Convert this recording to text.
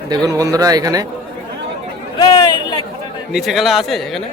দেখুন বন্ধুরা, এখানে নিচে খেলা আছে এখানে।